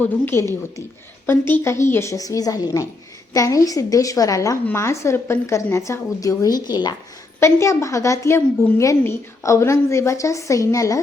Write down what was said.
शोधून केली होती, पण ती काही यशस्वी झाली नाही. त्याने सिद्धेश्वराला मांस अर्पण करण्याचा उद्योगही केला, पण त्या भागातल्या भुंग्यांनी औरंगजेबाच्या सैन्याला.